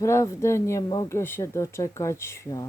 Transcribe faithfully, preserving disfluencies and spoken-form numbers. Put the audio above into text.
Naprawdę nie mogę się doczekać świąt.